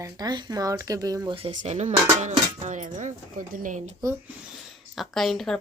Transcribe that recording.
అంట. మా వాటికే బియ్యం పోసేసాను. మధ్యాహ్నం వస్తాంలేమో, పొద్దున్నే ఎందుకు. అక్క ఇంటికాడ.